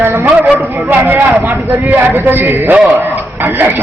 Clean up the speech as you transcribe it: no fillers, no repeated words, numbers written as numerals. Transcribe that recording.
என்னமோ போட்டு கொடுக்குறாங்க, மாட்டுக்கறி ஆட்டுக்கறி. ஓ. நல்லா.